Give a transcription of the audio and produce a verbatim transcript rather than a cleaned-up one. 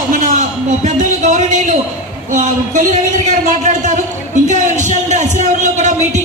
మన పెద్దలు గౌరవనీయులు ఆ, కొల్లు రవీంద్ర గారు మాట్లాడతారు. ఇంకా విషయాలు అచ్చిరావులో కూడా మీటింగ్.